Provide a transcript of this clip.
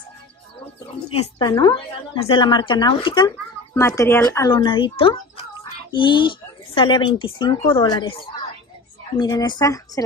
Esta no, es de la marca Náutica, material alonadito y sale a $25. Miren esta, se